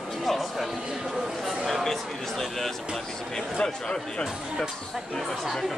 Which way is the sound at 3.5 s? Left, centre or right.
Left.